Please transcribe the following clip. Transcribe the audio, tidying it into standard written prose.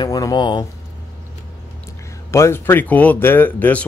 Win them all. But it's pretty cool. This